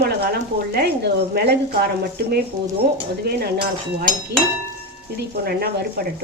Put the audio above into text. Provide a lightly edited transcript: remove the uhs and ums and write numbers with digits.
மிளகாலாம் போடல, இந்த மிளகு காரம் மட்டுமே போதும், அதுவே நல்லா இருக்கும் வாய்க்கு. இது இப்போ நல்லா வறுபடட்டும்.